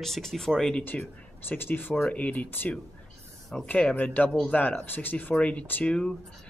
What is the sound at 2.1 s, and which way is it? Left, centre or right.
Speech, left.